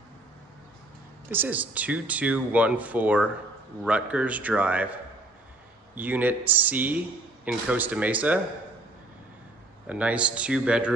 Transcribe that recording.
This is 2214 Rutgers Drive, Unit C in Costa Mesa. A nice two-bedroom.